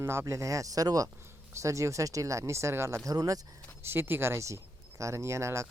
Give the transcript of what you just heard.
आपल्याला ह्या सर्व सजीवसृष्टीला, निसर्गाला धरूनच शेती करायची, कारण येणारा.